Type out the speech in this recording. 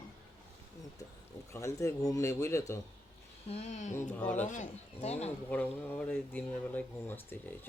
কাল থেকে ঘুম নেই বুঝলে তো। ভালো লাগছে না। গরমে আবার এই দিনের বেলায় ঘুম আসতে চাইছে।